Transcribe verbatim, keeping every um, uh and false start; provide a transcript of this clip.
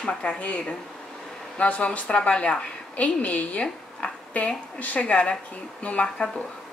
Uma carreira, nós vamos trabalhar em meia até chegar aqui no marcador.